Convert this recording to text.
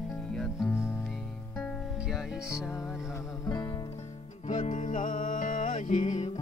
किया तूने क्या इशारा, बदला ये।